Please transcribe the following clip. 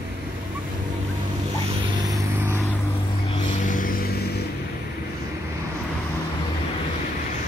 (no speech)